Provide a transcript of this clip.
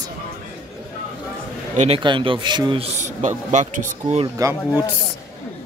Any kind of shoes, back to school, gumboots.